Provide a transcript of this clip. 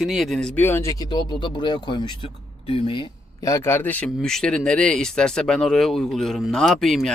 Yediniz. Bir önceki Doblo'da buraya koymuştuk düğmeyi. Ya kardeşim, müşteri nereye isterse ben oraya uyguluyorum. Ne yapayım ya?